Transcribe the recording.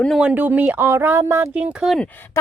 นวลดูมีออร่ามากยิ่งขึ้น